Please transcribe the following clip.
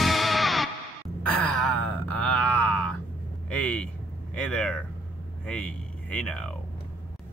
Hey there. Hey now.